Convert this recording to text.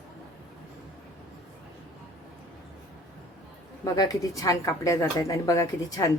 बघा किती छान कापल्या जात आहेत आणि बघा किती छान.